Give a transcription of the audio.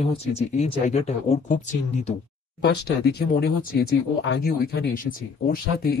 হচ্ছে যে এই জায়গাটা ওর খুব চিহ্নিত। পাশটা দেখে মনে হচ্ছে যে ও আগেও এখানে এসেছে। ওর সাথে।